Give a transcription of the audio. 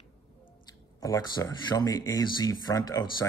Alexa, show me AZ front outside.